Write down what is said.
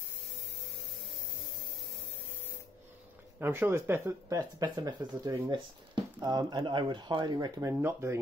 Now, I'm sure there's better methods of doing this, and I would highly recommend not doing